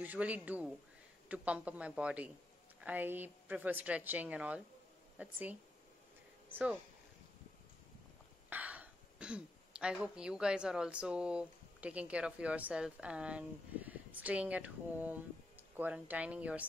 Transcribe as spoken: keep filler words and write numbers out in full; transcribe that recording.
Usually do to pump up my body. I prefer stretching and all. Let's see. So I hope you guys are also taking care of yourself and staying at home, quarantining yourself.